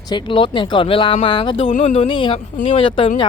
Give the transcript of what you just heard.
เช็ครถเนี่ยก่อนเวลามาก็ดูนู่นดูนี่ครับวันนี้ว่าจะเติมยาง